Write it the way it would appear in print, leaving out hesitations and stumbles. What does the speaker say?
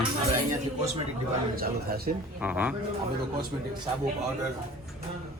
હવે અહીંયાથી cosmetic department ચાલુ થશે. હા હા આ બધું કોસ્મેટિક, સાબુ, પાવડર.